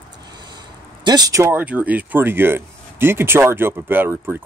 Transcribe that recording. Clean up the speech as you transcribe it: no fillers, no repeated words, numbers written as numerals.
This charger is pretty good. You can charge up a battery pretty